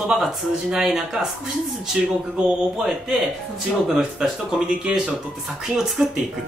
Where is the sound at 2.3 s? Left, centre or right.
Centre.